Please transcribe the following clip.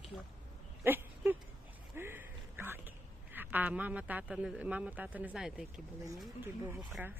Роки. А мама, тато не знаєте, які були, ні? Який був окрас?